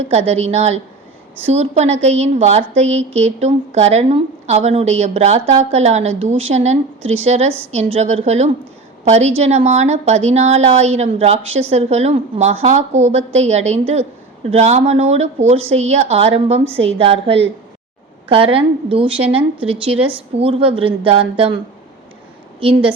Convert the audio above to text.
கதறினாள். சூர்ப்பனகையின் வார்த்தையைக் கேட்டும் கரனும் அவனுடைய பிராத்தாக்களான தூஷணன், திரிசரஸ் என்றவர்களும் பரிஜனமான 14,000 ராக்ஷசர்களும் மகா கோபத்தை அடைந்து இராமனோடு போர் செய்ய ஆரம்பம் செய்தார்கள். கரன் தூஷணன் திரிசிரஸ் பூர்வ விருத்தாந்தம். இந்த.